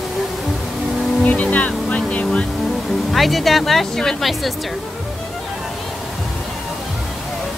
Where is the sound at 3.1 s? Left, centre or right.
Centre.